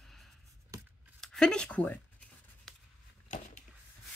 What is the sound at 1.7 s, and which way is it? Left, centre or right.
Speech, left.